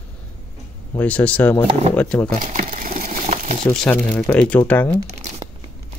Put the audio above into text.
Quay sơ sơ mỗi thứ một ít cho bà con. Echo xanh thì phải có echo trắng.